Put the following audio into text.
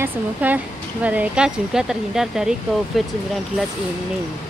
Semoga mereka juga terhindar dari COVID-19 ini.